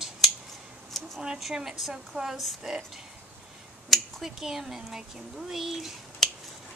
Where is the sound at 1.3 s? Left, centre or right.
Centre.